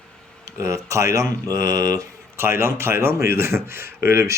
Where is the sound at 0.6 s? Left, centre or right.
Right.